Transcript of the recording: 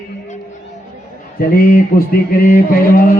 चलिए कुश्ती करे पहलवान.